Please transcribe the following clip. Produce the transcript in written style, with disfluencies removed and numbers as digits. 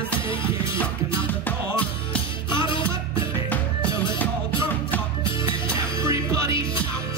Came knocking at the door. Till it's all drunk up and everybody shouts.